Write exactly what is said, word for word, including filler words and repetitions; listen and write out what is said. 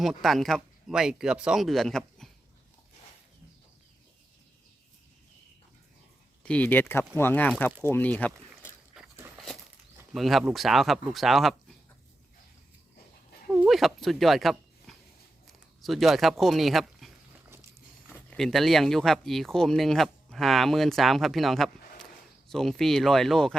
หุดตันครับไว้เกือบสองเดือนครับ ที่เด็ดครับหัวงามครับโคมนี้ครับ เมืองครับลูกสาวครับ ลูกสาวครับ อุ้ยครับสุดยอดครับ สุดยอดครับโคมนี้ครับ เป็นตะเลียงอยู่ครับ อีโคมหนึ่งครับหาหมื่นสามครับพี่น้องครับ ส่งฟรีร้อยโลครับ